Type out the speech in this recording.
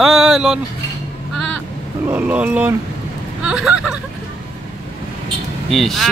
เอ้ยหล่น หล่นหล่นหล่น นี่。